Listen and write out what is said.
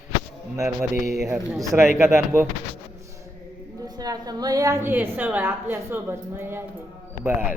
नर्मदे हर. दुसरा एखादा अनुभव? दुसरा आता मर्यादे सगळं आपल्या सोबत मर्यादे. बर.